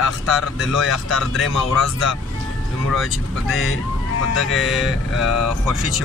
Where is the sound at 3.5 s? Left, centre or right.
Left.